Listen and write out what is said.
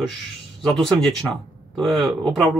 Což za to jsem vděčná. To je opravdu.